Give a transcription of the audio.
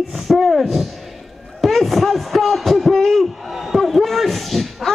Spirit. This has got to be the worst.